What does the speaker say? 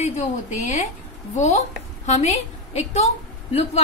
जो होते हैं वो हमें एक तो लुक।